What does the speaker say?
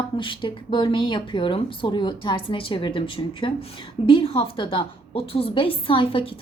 Yapmıştık. Bölmeyi yapıyorum. Soruyu tersine çevirdim çünkü. Bir haftada 35 sayfa kitap.